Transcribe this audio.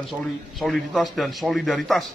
Soliditas dan solidaritas.